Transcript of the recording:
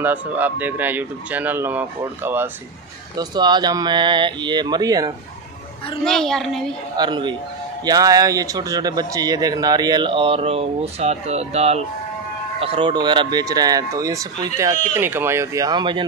आप देख रहे हैं यूट्यूब चैनल नवाकोट का वासी। दोस्तों आज हम हैं ये मरी है ना? नहीं, अरनवी। अरनवी यहाँ आया। ये छोटे छोटे बच्चे ये देख नारियल और वो साथ दाल अखरोट वगैरह बेच रहे हैं। तो इनसे पूछते हैं कितनी कमाई होती है। हाँ भाईजान।